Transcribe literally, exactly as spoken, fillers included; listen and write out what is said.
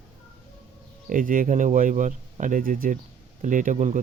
এই যে এখানে ওয়াই বার আর এই যে জেড, তাহলে এটা গুণ করতে।